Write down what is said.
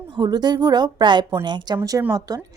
হলুদের গুঁড়াও প্রায় 0.75 চামচের মতন।